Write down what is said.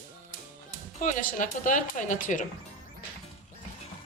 Koyulaşana kadar kaynatıyorum.